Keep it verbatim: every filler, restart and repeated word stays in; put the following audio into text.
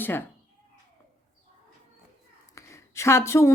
সাতশো।